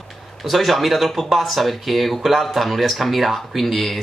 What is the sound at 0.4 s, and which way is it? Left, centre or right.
Speech, centre.